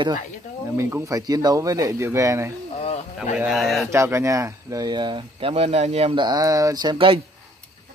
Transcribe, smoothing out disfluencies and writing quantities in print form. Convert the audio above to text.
Thôi mình cũng phải chiến đấu với lại rượu ghè này. Thì, chào cả nhà rồi, cảm ơn anh em đã xem kênh.